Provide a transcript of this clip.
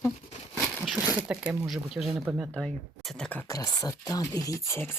А що ж це таке може бути, я вже не пам'ятаю. Це така красота, дивіться, як.